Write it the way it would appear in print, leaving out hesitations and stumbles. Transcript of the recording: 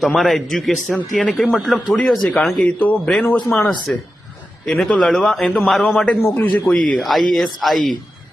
તમારા એજ્યુકેશનથી એને કંઈ મતલબ થોડી હશે, કારણ કે એ તો બ્રેન વોશ માણસ છે. એને તો લડવા, એને તો મારવા માટે જ મોકલ્યું છે કોઈ ISI.